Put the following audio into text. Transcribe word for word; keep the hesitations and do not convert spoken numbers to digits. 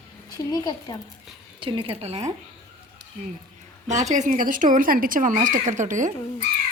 చిన్ని కట్టాం. చిన్న కెట్టలా? ఉమ్. బాగా చేసింది కదా. స్టోన్స్ అంటించావమ్మా స్టిక్కర్ తోటి.